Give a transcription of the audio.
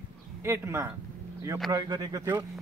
8मा यो प्रयोग गरिएको थियो।